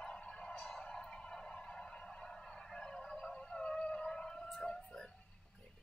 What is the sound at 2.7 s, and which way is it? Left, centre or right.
Siren, centre.